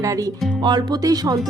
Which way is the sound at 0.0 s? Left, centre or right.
Right.